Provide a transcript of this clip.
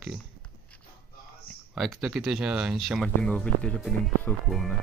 Aqui. Vai que daqui esteja em chamas de novo, ele esteja pedindo por socorro, né?